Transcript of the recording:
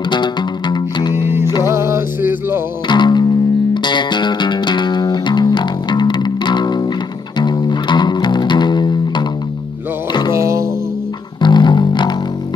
Jesus is Lord. Lord of all.